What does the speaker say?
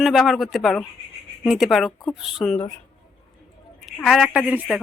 ব্যবহার করতে পারো, নিতে পারো, খুব সুন্দর। আর একটা জিনিস দেখো।